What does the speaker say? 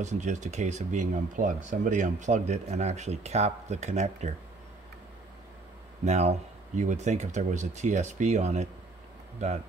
Wasn't just a case of being unplugged. Somebody unplugged it and actually capped the connector. Now, you would think if there was a TSB on it that